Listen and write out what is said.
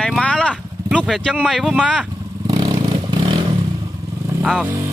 ไหนมาล่ะ ลุกแผเจียงใหม่ปุ๊บมา อ้าว